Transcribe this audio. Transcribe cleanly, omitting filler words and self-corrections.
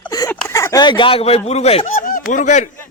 એ ગાગ ભાઈ, પૂરું કર, પૂરું કર.